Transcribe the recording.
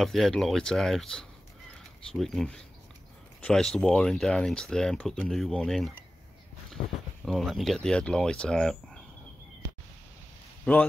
Have the headlight out so we can trace the wiring down into there and put the new one in. Oh, let me get the headlight out. Right,